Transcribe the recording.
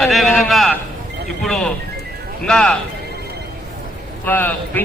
అదేవిధంగా ఇప్పుడు ఇంకా.